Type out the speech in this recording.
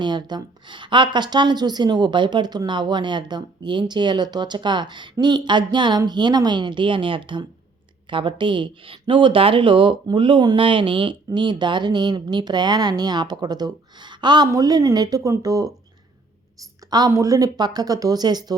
అర్థం. ఆ కష్టాలను చూసి నువ్వు భయపడుతున్నావు అని అర్థం. ఏం చేయాలో తోచక నీ అజ్ఞానం హీనమైనది అని అర్థం. కాబట్టి నువ్వు దారిలో ముళ్ళు ఉన్నాయని నీ దారిని, నీ ప్రయాణాన్ని ఆపకూడదు. ఆ ముళ్ళుని నెట్టుకుంటూ, ఆ ముళ్ళుని పక్కకు తోసేస్తూ.